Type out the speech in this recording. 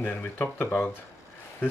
Then we talked about this.